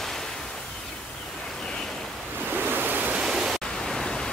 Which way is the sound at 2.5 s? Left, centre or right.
Right.